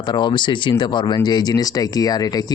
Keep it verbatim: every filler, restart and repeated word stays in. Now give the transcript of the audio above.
তারা অবশ্যই চিনতে পারবেন যে এই জিনিসটাই কি আর এটা কি।